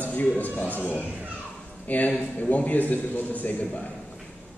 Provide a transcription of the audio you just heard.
View it as possible. And it won't be as difficult to say goodbye.